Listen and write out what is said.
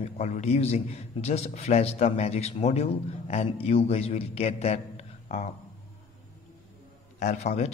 Already using, just flash the Magisk module and you guys will get that alphabet.